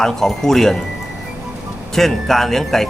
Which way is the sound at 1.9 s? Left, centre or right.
Centre.